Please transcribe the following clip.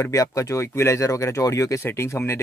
भी आपका जो इक्वलाइजर वगैरह जो ऑडियो के सेटिंग्स हमने।